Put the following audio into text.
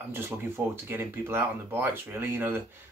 I'm just looking forward to getting people out on the bikes, really. You know, the